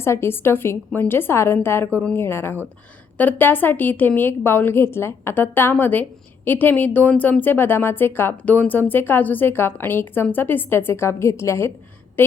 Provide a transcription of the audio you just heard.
साठी स्टफिंग म्हणजे सारण तयार करून घेणार आहोत. तर त्यासाठी इथे मी एक बाउल घेतला आहे. आता त्यामध्ये इथे मी 2 चमचे बदामाचे काप, 2 चमचे काजूचे काप आणि 1 चमचा पिस्त्याचे काप घेतले आहेत. ते.